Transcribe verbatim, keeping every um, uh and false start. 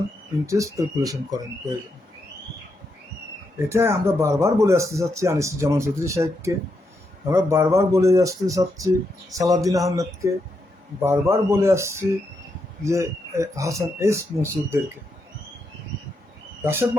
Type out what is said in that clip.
Interest calculation করেন প্রয়োজন। এটা আমরা বারবার বলে আসতে চাচ্ছি আনিসুজ্জামান চৌধুরী সাহেবকে, আমরা বারবার বলে আসতে চাচ্ছি সালাউদ্দিন আহমেদকে, বারবার বলে আসছি যে হাসান এস মনসুরদেরকে। রাশেদ।